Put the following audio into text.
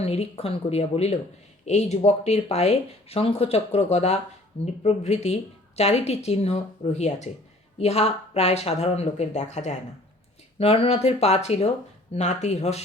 নিরীক্ষণ করিয়া বলিল, এই যুবকটির পায়ে শঙ্খচক্র গদা প্রভৃতি চারিটি চিহ্ন রহিয়াছে, ইহা প্রায় সাধারণ লোকের দেখা যায় না। নরেন্দ্রনাথের পা ছিল নাতি হ্রস্ব।